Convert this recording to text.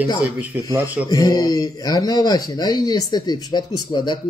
Więcej wyświetlacza to... A no właśnie, no i niestety w przypadku składaków